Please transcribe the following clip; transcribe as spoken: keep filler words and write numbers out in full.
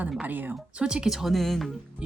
말이에요. 솔직히 저는.